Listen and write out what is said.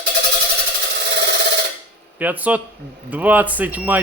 520.